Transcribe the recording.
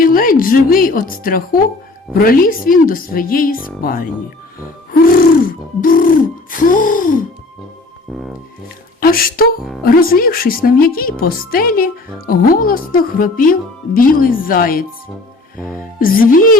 Ледь живий од страху, проліз він до своєї спальні. Гур, брур, фур. Аж то, розлігшись на м'якій постелі, голосно хропів білий заєць. Звір.